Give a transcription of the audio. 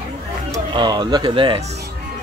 Oh, look at this.